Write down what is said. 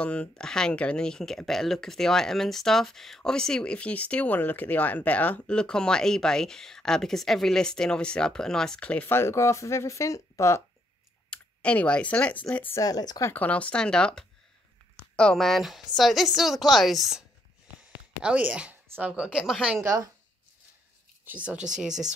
On a hanger, and then you can get a better look of the item and stuff. Obviously, if you still want to look at the item better, look on my eBay, because every listing, obviously, I put a nice clear photograph of everything. But anyway, so let's crack on. I'll stand up. Oh man, so this is all the clothes. Oh yeah, so I've got to get my hanger. I'll just use this.